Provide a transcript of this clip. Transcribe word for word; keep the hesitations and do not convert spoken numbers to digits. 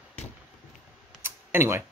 Anyway.